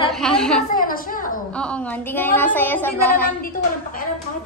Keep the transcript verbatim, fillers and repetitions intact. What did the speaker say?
Masaya na siya, oh. Oo nga, hindi nga yung nasaya sa bahay. Dinala namin dito, walang pakialam. Kahit